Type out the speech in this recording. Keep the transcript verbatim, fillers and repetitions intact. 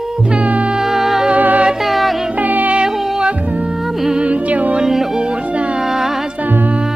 เธอตั้งแต่หัวค่ำจนอุสาสา